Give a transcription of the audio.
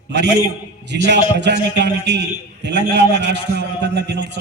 మరియు జిల్లా ప్రజానీకానికి తెలంగాణ రాష్ట్ర అవతరణ దినోత్సవ.